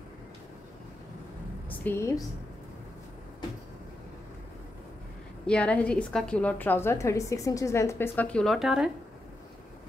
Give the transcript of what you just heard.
Sleeves. ये आ रहा है जी इसका culotte trouser, 36 inches length पे इसका क्यूलॉट आ रहा है।